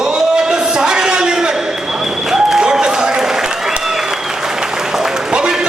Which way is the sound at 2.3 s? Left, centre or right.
Centre.